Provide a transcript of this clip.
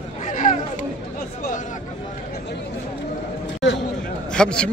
500.